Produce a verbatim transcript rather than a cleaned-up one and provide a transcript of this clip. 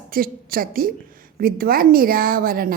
తిష్టతి విద్వాన్ నిరావరణ.